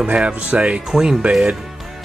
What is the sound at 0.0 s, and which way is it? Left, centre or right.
Speech, right.